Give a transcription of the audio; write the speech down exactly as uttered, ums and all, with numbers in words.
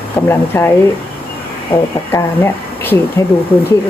กำลังใช้ ปากกาเนี่ยขีดให้ดูพื้นที่